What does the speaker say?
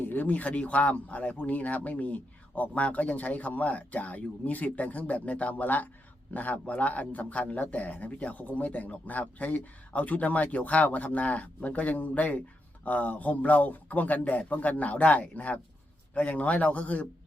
หรือมีคดีความอะไรพวกนี้นะครับ ไม่มีออกมาก็ยังใช้คำว่าจ่าอยู่มีสิทธิ์แต่งเครื่องแบบในตามวาระนะครับวาระอันสำคัญแล้วแต่นะพี่จ่าคงไม่แต่งหรอกนะครับ ใช้เอาชุดนั้นมาเกี่ยวข้าวมาทำนา มันก็ยังได้ ห่มเราป้องกันแดดป้องกันหนาวได้นะครับ ก็อย่างน้อยเราก็คือ